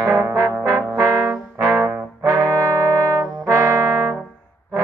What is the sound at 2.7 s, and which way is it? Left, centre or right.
Brass instrument, right.